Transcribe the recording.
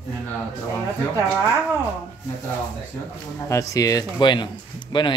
En la En otro trabajo. En la trabajación. Así es. Bueno,